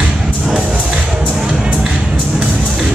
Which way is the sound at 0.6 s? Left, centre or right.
Right.